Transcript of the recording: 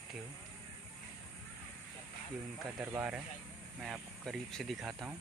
सकते हो ये उनका दरबार है, मैं आपको करीब से दिखाता हूँ।